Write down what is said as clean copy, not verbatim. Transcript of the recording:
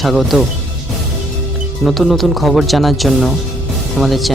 স্বাগত। নতুন নতুন খবর জানার জন্য আমাদের।